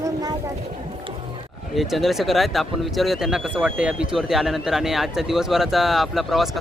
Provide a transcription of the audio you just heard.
हे चंद्रशेखर आहेत, आपण विचारूया त्यांना कसं वाटतं या बीचवरती आल्यानंतर आणि आजचा दिवसभराचा आपला प्रवास.